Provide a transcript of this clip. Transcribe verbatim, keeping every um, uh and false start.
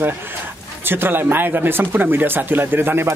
क्षेत्रलाई माया गर्ने सम्पूर्ण मिडिया साथीहरूलाई धेरै धन्यवाद।